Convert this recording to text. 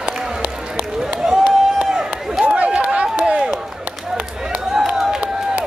Which made her happy.